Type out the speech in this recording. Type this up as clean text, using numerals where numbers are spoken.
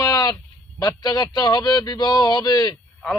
তোমার বাচ্চা কাচ্চা হবে, বিবাহ হবে।